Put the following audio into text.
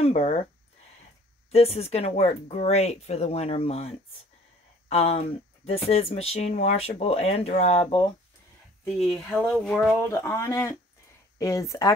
This is going to work great for the winter months. This is machine washable and dryable. The Hello World on it is